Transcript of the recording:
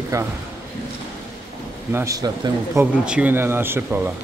Kilkanaście lat temu powróciły na nasze pola.